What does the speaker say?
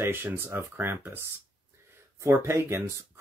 Of Krampus. For pagans,